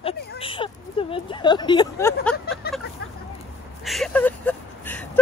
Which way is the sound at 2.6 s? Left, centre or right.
Left.